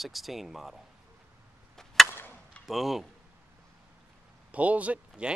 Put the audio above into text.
16 model. Boom. Pulls it, yanks.